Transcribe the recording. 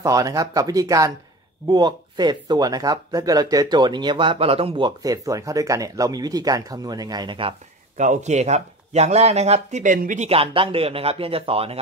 สอนนะครับกับวิธีการบวกเศษส่วนนะครับถ้าเกิดเราเจอโจทย์อย่างเงี้ยว่าเราต้องบวกเศษส่วนเข้าด้วยกันเนี่ยเรามีวิธีการคำนวณยังไงนะครับก็โอเคครับอย่างแรกนะครับที่เป็นวิธีการดั้งเดิมนะครับที่จะสอนนะครับ